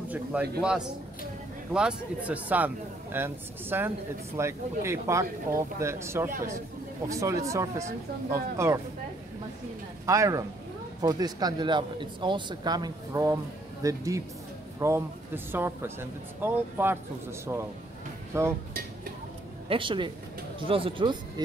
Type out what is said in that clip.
Object like glass. Glass, it's a sand, and sand, it's like, okay, part of the surface, of solid surface of earth. Iron, for this candelabra, it's also coming from the depth, from the surface, and it's all part of the soil. So actually, to tell the truth,